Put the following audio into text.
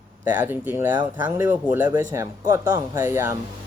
แต่เอาจริงๆแล้วทั้งลิเวอร์พูลและเวสต์แฮมก็ต้องพยายาม